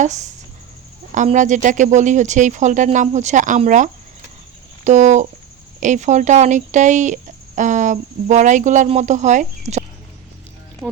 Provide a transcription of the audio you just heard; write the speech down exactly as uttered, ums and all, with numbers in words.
আমরা যেটাকে বলি হচ্ছে, এই ফলটার নাম হচ্ছে আমড়া। তো এই ফলটা অনেকটাই বড়াইগুলার মতো হয়।